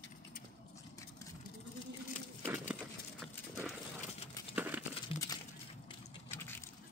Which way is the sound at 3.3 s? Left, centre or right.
Centre.